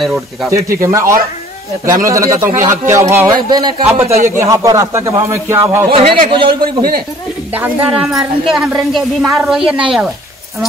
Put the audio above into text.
Road के कारण। ठीक है, मैं और ग्रामीणों से जानना चाहता हूँ कि यहाँ क्या अभाव है। आप बताइए कि यहाँ पर रास्ता के अभाव में क्या अभाव है? डॉक्टर हमरन के बीमार रहिए नहीं आवे।